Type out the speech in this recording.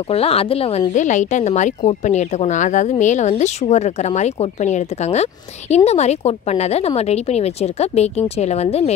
அதில் வந்து லைட்டாக இந்த மாதிரி கோட் பண்ணி எடுத்துக்கணும். அதாவது மேலே வந்து சுகர் இருக்கிற மாதிரி கோட் பண்ணி எடுத்துக்கோங்க. இந்த மாதிரி கோட் பண்ணதை நம்ம ரெடி பண்ணி வச்சுருக்க பேக்கிங் ட்ரேல வந்து.